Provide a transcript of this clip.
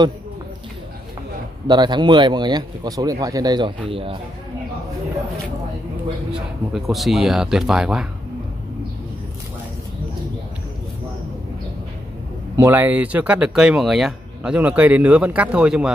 Đợt này tháng 10 mọi người nhé, thì có số điện thoại trên đây rồi. Thì một cái cosi tuyệt vời quá. Mùa này chưa cắt được cây mọi người nhé. Nói chung là cây đến nứa vẫn cắt thôi, nhưng mà.